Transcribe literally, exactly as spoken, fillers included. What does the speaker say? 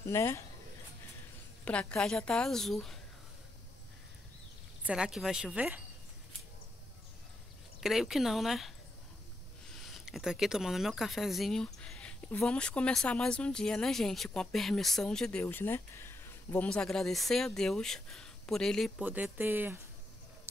Né? Pra cá já tá azul. Será que vai chover? Creio que não, né? Eu tô aqui tomando meu cafezinho. Vamos começar mais um dia, né, gente? Com a permissão de Deus, né? Vamos agradecer a Deus por ele poder ter